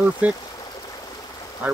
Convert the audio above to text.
Perfect. I